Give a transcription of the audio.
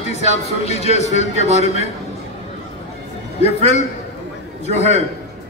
से आप सुन लीजिए इस फिल्म के बारे में। ये फिल्म जो है।